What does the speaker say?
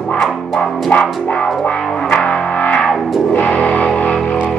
(no speech)